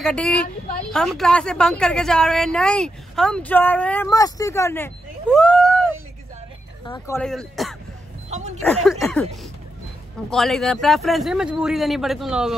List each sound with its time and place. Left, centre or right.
0.0 s a woman's voice: centre
7.2 s a woman's voice: centre
8.3 s a sound: right
8.6 s a woman's voice: centre